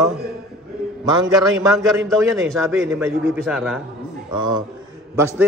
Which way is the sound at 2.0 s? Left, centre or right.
Centre.